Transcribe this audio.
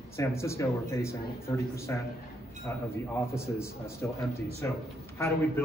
San Francisco, we're facing 30% of the offices still empty. So how do we build?